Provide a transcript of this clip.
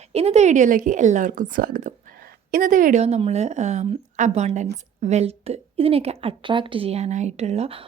ഇന്നത്തെ വീഡിയോയിലേക്ക് എല്ലാവർക്കും സ്വാഗതം. ഇന്നത്തെ വീഡിയോ നമ്മൾ അബണ്ടൻസ്, വെൽത്ത് ഇതിനൊക്കെ അട്രാക്റ്റ് ചെയ്യാനായിട്ടുള്ള